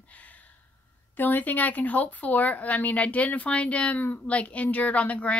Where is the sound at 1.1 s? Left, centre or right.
Left.